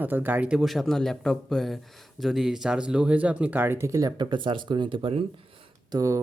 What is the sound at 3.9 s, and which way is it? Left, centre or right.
Speech, right.